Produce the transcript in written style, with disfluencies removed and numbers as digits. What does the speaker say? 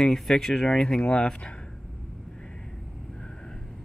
Any fixtures or anything left.